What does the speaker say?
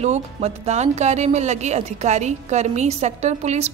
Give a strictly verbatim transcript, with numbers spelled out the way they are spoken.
लोग, मतदान कार्य में लगे अधिकारी, कर्मी, सेक्टर पुलिस।